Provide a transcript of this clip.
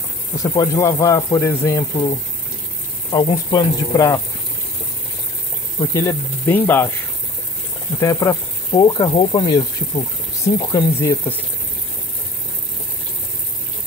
Você pode lavar, por exemplo, alguns panos de prato, porque ele é bem baixo. Então é para pouca roupa mesmo, tipo 5 camisetas.